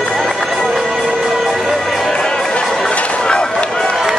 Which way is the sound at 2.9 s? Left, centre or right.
Left.